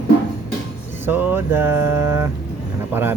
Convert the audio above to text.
Soda. Naparami.